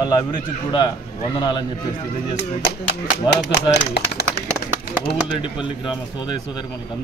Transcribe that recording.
వాళ్ళ అభిరుచికి కూడా వందనాలని చెప్పేసి తెలియజేసుకుంటూ మరొకసారి ఓబుల్రెడ్డిపల్లి గ్రామ సోదరి సోదరిమణులకు.